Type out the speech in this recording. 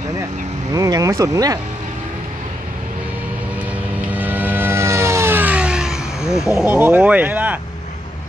เนี่ย ยังไม่สุดเนี่ย โอ้โห โอ้ย ไงล่ะ